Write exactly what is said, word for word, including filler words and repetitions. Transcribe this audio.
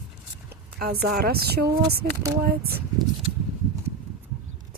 А зараз що у вас відбувається?